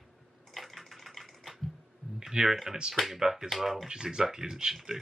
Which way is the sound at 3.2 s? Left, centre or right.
Centre.